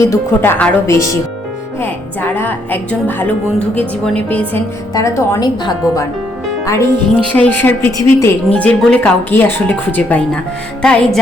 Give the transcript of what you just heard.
দুঃখটা আরও বেশি। হ্যাঁ, যারা একজন ভালো বন্ধুকে জীবনে পেয়েছেন তারা তো অনেক ভাগ্যবান। আর এই হিংসা ঈর্ষার পৃথিবীতে নিজের বলে কাউকেই আসলে খুঁজে পাই না। তাই।